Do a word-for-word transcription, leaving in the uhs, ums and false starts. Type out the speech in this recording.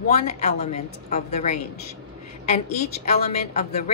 One element of the range, and each element of the